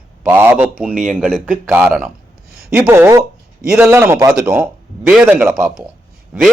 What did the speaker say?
பாவ புண்ணியங்களுக்கு காரணம். இப்போ இதெல்லாம் நம்ம பார்த்துட்டோம். வேதங்களை பார்ப்போம்.